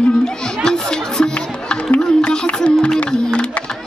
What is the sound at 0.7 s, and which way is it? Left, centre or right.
Music, centre.